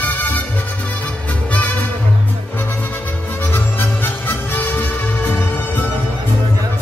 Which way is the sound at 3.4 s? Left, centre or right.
Left.